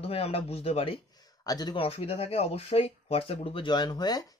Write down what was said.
আমরা বুঝতে পারি। আর যদি কোনো অসুবিধা থাকে অবশ্যই হোয়াটসঅ্যাপ গ্রুপে জয়েন হয়ে।